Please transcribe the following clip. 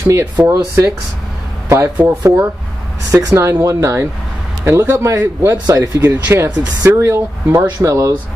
Me at 406-544-6919. And look up my website if you get a chance. It's cerealmarshmallows.